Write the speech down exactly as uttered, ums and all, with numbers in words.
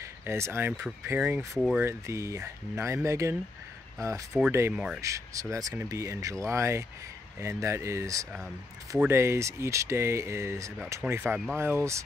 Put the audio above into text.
As I am preparing for the Nijmegen uh, four-day march. So that's gonna be in July, and that is um, four days. Each day is about twenty-five miles.